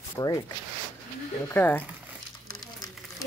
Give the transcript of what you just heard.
Break. Okay.